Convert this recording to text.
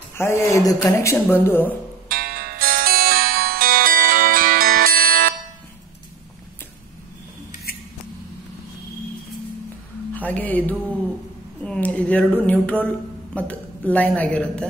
ಹಾಗೆ ಇದು ಕನೆಕ್ಷನ್ ಬಂದು ಹಾಗೆ ಇದೆರಡು ನ್ಯೂಟ್ರಲ್ ಮತ್ತು ಲೈನ್ ಆಗಿರುತ್ತೆ.